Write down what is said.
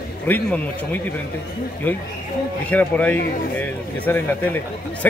Ritmos mucho, muy diferentes. Y hoy, dijera por ahí el que sale en la tele,